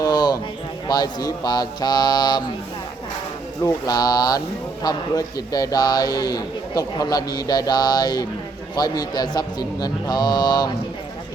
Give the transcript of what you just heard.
ม บายศรีปากชาม ลูกหลานทำธุรกิจใดๆ ตกธรณีใดๆ ขอให้มีแต่ทรัพย์สินเงินทอง